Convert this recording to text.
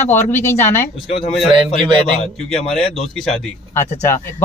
और भी कहीं जाना है? उसके बाद हमें जाना है फरीदाबाद, क्योंकि हमारे दोस्त की शादी। अच्छा।